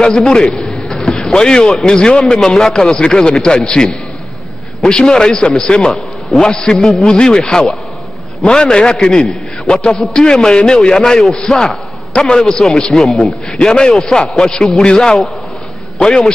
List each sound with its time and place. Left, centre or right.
0.3 s a sound: centre
1.9 s a man's voice: centre
5.0 s a man's voice: centre
7.1 s a man's voice: centre
12.1 s a man's voice: centre
12.9 s a man's voice: centre
13.5 s a man's voice: centre